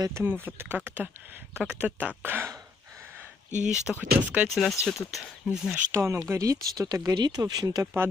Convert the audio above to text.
Поэтому вот как-то так. И что хотела сказать, у нас еще тут, не знаю, что оно горит, что-то горит, в общем-то,